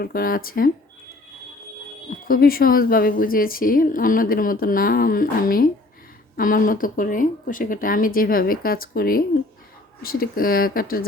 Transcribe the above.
করা আছে। খুবই সহজভাবে বুঝিয়েছি, অন্যদের মতো না, আমি আমার মতো করে কোষে কাটা আমি যেভাবে কাজ করি সেটা কাটার।